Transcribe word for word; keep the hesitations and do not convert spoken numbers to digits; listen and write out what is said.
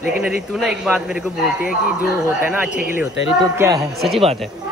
लेकिन रितु ना एक बात मेरे को बोलती है कि जो होता है ना अच्छे के लिए होता है। रितु क्या है, सच्ची बात है।